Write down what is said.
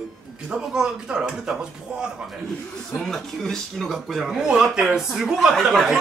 下駄箱開けたらラブレターマジポコーだからね。そんな旧式の学校じゃなかった。もうだってすごかったから。